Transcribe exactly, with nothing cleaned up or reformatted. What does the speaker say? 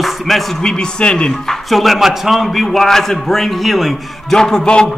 Message we be sending. So let my tongue be wise and bring healing. Don't provoke.